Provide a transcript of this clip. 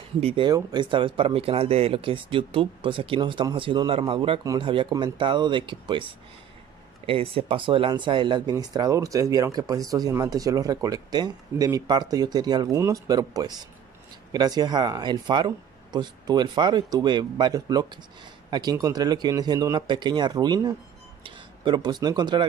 Video, esta vez para mi canal de lo que es YouTube. Pues aquí nos estamos haciendo una armadura, como les había comentado, de que pues se pasó de lanza el administrador. Ustedes vieron que pues estos diamantes yo los recolecté. De mi parte yo tenía algunos, pero pues gracias a el faro, pues tuve el faro y tuve varios bloques. Aquí encontré lo que viene siendo una pequeña ruina, pero pues no encontré la